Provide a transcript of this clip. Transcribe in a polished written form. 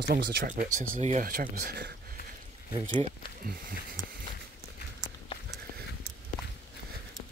As long as the track bit since the track was moved here.